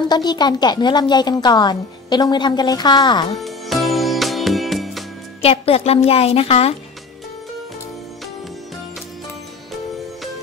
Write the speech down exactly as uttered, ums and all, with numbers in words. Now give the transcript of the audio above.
ต้นที่การแกะเนื้อลำไยกันก่อน ไปลงมือทำกันเลยค่ะ แกะเปลือกลำไยนะคะ